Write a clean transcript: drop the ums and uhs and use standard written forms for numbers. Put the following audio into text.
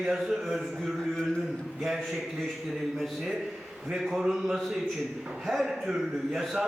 Yazı özgürlüğünün gerçekleştirilmesi ve korunması için her türlü yasal